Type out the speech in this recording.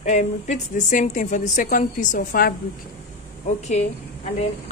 Repeat the same thing for the second piece of fabric, okay, and then.